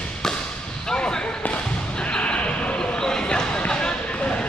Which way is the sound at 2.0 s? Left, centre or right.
Left.